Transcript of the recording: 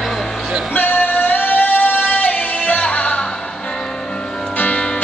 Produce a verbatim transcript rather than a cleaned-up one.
Made out.